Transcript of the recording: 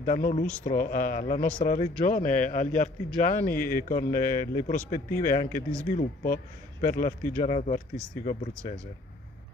Danno lustro alla nostra regione, agli artigiani e con le prospettive anche di sviluppo per l'artigianato artistico abruzzese.